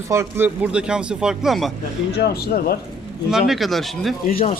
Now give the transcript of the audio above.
Farklı, buradaki hamsi farklı ama. Yani ince hamsiler var. Bunlar ne kadar şimdi? İnce hamsi.